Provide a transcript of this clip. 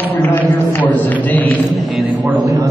Right here for Zidane and Eduardo Leon.